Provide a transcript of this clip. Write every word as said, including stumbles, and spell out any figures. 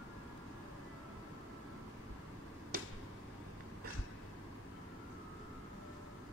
(no speech)